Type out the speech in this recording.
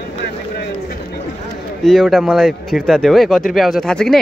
यो एउटा मलाई फिर्ता देऊ है, कति रुपियाँ आउँछ थाहा छ कि नै?